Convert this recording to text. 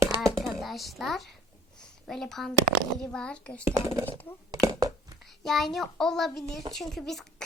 Arkadaşlar. Böyle panda yeri var, göstermiştim. Yani olabilir çünkü biz